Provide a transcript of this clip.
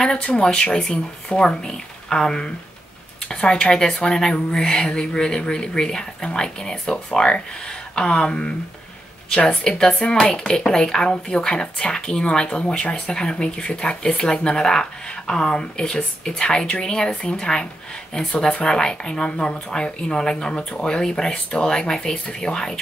Kind of too moisturizing for me. So I tried this one and I really, really, really, really have been liking it so far. Just, it doesn't like, it like, I don't feel kind of tacky, you know, like those moisturizers that kind of make you feel tacky. It's like none of that. It's just, it's hydrating at the same time. And so that's what I like. I know I'm normal to, you know, like normal to oily, but I still like my face to feel hydrated.